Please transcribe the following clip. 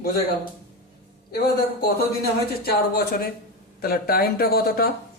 বোঝা গেল? এবার দেখো, কত দিনে হয়েছে? 4 বছরে। তাহলে টাইমটা কতটা?